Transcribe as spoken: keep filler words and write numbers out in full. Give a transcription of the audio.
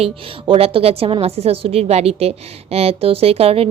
ওরা তো গেছে আমার মাসি শাশুড়ির বাড়িতে, তো সেই কারণে।